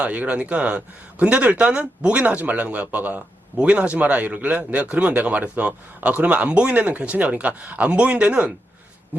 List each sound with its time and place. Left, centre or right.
0.0 s a man's voice: right